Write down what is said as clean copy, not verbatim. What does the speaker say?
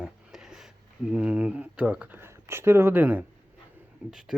Так, 4 години. 4.